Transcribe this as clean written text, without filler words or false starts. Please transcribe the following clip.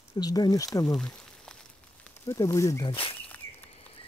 Здание столовой. Это будет дальше.